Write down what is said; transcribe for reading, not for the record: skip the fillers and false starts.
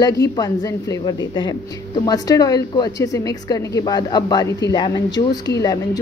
अलग ही pungent flavour देता है। तो मस्टर्ड ऑयल को अच्छे से मिक्स करने के बाद अब बारी थी लेमन जूस की। लेमन।